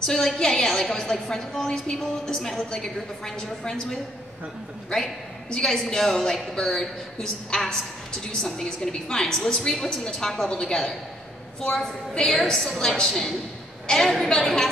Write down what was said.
So like, yeah, like I was like friends with all these people. This might look like a group of friends you're friends with, right? Because you guys know like the bird who's asked to do something is going to be fine. So let's read what's in the talk bubble together. For a fair selection, everybody has